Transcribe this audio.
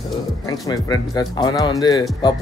Thanks my friend, because அவன் தான் வந்து.